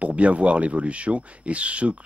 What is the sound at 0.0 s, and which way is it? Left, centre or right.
Speech, right.